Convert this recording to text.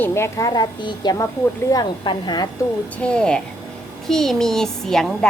แม่ค้าราตรีจะมาพูดเรื่องปัญหาตู้แช่ ที่มีเสียงดัง